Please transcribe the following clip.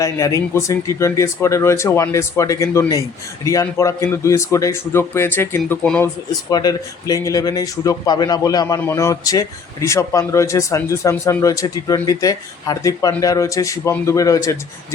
না। রিঙ্কু সিং টি-20 স্কোয়াডে রয়েছে, ওয়ান ডে স্কোয়াডে কিন্তু নেই। রিয়ান পরাগ কিন্তু দুই স্কোয়াডেই সুযোগ পেয়েছে, কিন্তু কোনো স্কোয়াডের প্লেইং ইলেভেনেই সুযোগ পাবে না বলে আমার মনে হচ্ছে। ঋষভ পন্থ রয়েছে, সঞ্জু স্যামসন রয়েছে টি-20তে, হার্দিক পান্ডিয়া রয়েছে, শিবম দুবে রয়েছে।